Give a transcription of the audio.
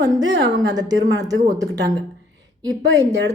வந்து அவங்க அந்த திருமணத்துக்கு ஒத்துக்கிட்டாங்க. இப்போ இந்த